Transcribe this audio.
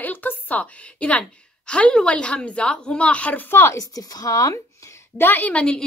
القصة. إذا هل والهمزة هما حرفا استفهام. دائما.